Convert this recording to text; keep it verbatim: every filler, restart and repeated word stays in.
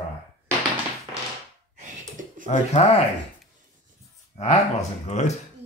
Okay. That wasn't good.